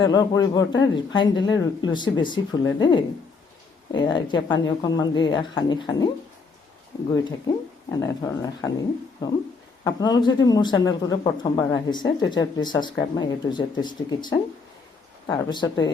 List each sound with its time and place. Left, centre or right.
0.0 s a woman's voice: centre
7.1 s speech: centre